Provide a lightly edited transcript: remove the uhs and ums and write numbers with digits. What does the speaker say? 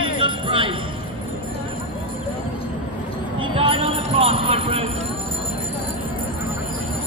Jesus Christ. He died on the cross, my friend.